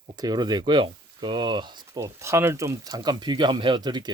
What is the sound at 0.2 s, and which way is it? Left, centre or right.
Speech, centre.